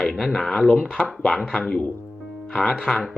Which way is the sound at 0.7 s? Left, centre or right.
Centre.